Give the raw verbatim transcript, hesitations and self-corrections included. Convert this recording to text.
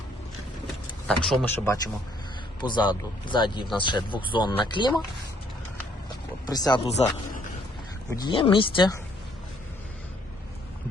Так, що ми ще бачимо позаду? Ззаді в нас ще двохзонна кліма. От, присяду за водієм, місця.